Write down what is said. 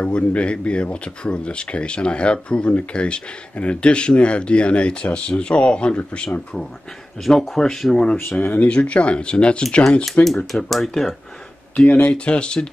Wouldn't be able to prove this case, and I have proven the case. And additionally, I have DNA tests, and it's all 100% proven. There's no question what I'm saying, and these are giants, and that's a giant's fingertip right there. DNA tested.